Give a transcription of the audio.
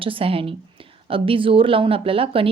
सहाय्याने. अगदी जोर लावून आपल्याला कणिक.